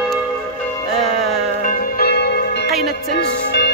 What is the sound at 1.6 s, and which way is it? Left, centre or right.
Church bell, left.